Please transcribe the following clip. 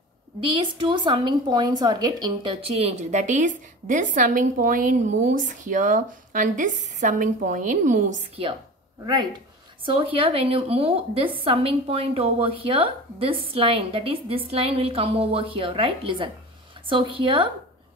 These two summing points are get interchanged. That is, this summing point moves here and this summing point moves here, right? So here when you move this summing point over here, this line, that is this line will come over here, right? Listen. So here